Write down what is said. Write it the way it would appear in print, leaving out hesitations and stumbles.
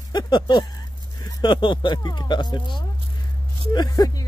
Oh my gosh. Looks like you